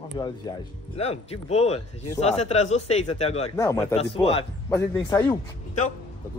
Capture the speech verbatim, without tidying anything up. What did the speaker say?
Nove horas de viagem. Não, de boa. A gente Suave. Só se atrasou seis até agora. Não, mas tá, tá de boa. Mas a gente nem saiu. Então. Tá tudo.